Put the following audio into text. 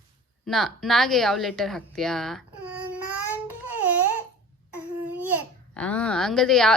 ನಾಗೆ ಯಾವ ಲೆಟರ್ ಹಾಕ್ತೀಯಾ? ನನಗೆ ಎನ್. ಹಾಂ, ಹಂಗಾದ್ರೆ ಯಾವ